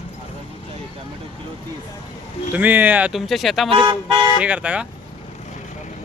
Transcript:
अर्धा kilo 40, tomato kilo 30. तुम्ही तुमच्या शेतामध्ये हे करता का?